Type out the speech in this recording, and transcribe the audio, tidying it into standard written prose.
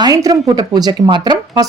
సాయంత్రం పూట పూజకి మాత్రం.